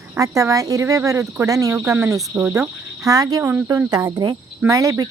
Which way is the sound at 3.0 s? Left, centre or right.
Right.